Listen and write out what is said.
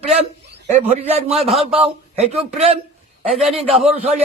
প্ৰেম। এই ভতিজাক মই ভাল পাওঁ, সেইটো প্ৰেম। এজনী গাভৰু ছোৱালী।